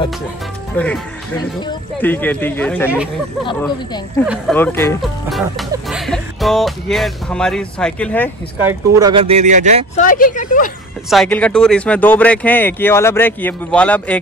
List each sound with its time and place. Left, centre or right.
0.7 s speech: centre
3.4 s speech: centre
8.6 s speech: centre
9.9 s speech: left
11.1 s speech: centre